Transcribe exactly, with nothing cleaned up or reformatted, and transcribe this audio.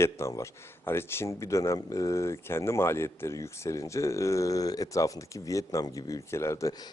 Vietnam var. Hani Çin bir dönem e, kendi maliyetleri yükselince e, etrafındaki Vietnam gibi ülkelerde.